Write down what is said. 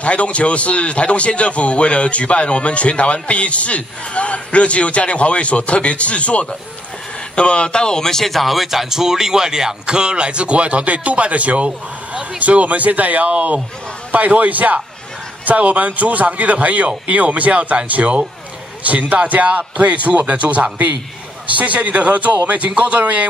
台东球是台东县政府为了举办我们全台湾第一次热气球嘉年华会所特别制作的。那么待会我们现场还会展出另外2颗来自国外团队杜拜的球，所以我们现在也要拜托一下，在我们主场地的朋友，因为我们现在要展球，请大家退出我们的主场地。谢谢你的合作，我们请工作人员。